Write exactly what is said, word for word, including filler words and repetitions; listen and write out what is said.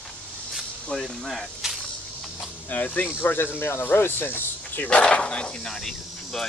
Put it in that. And I think, of course, hasn't been on the road since she wrote it in nineteen ninety, but.